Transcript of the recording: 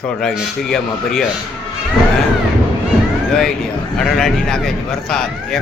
સોડાઈને ક્રિયામાં ભર્યા. હે, જોઈ લ્યો, હળહળાટી લાગે છે વરસાદ.